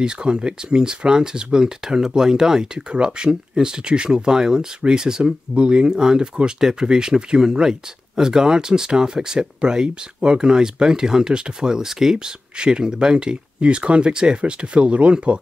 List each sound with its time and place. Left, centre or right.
0.0 s speech: right